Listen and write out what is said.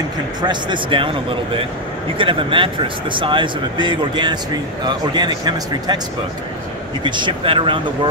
Compress this down a little bit. You could have a mattress the size of a big organic chemistry textbook. You could ship that around the world.